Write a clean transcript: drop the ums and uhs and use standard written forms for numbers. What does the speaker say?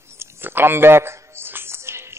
To come back.